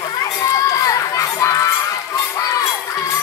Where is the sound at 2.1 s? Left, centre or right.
Left.